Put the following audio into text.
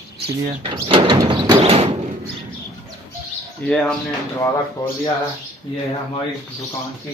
चलिए, ये हमने दरवाज़ा खोल दिया है। ये है हमारी दुकान की।